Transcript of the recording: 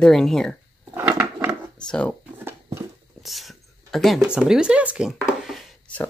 They're in here. So, again, somebody was asking. So